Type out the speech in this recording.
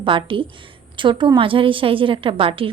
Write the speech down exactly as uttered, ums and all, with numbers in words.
বাটি, ছোট মাঝারি সাইজের একটা বাটির।